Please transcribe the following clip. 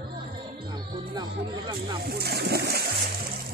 น้ำขุ่น น้ำขุ่น กำลังน้ำขุ่น